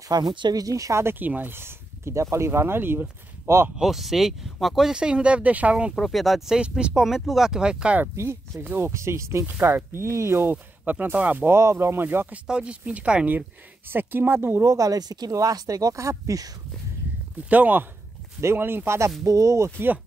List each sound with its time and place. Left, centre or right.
0.1 s speech: right
0.6 s speech: right
1.0 s speech: right
3.7 s speech: centre
5.9 s speech: centre
8.2 s speech: right
12.4 s speech: centre
13.8 s speech: right
14.7 s speech: right
17.5 s speech: right